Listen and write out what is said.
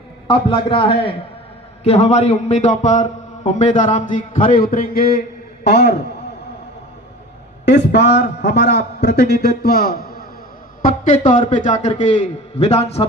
अब लग रहा है कि हमारी उम्मीदों पर उम्मेदाराम जी खरे उतरेंगे और इस बार हमारा प्रतिनिधित्व पक्के तौर पे जाकर के विधानसभा।